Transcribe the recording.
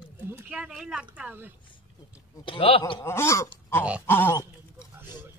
ભૂખ્યા નહીં લાગતા હવે. લો.